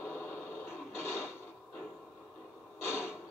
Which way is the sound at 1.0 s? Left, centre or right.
Left.